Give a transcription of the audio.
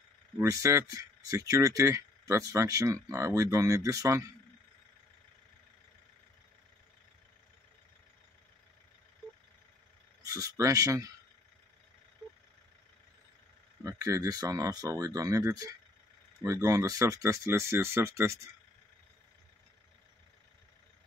Reset, security, pass function, we don't need this one. Suspension. Okay, this one also we don't need it. We go on the self-test. Let's see a self-test.